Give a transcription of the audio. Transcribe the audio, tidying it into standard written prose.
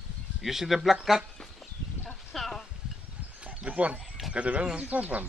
You see the black cat? Λοιπόν, κατεβαίνουμε, πού θα πάμε;